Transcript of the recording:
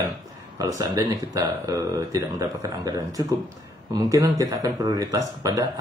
Kalau seandainya kita tidak mendapatkan anggaran yang cukup, kemungkinan kita akan prioritas kepada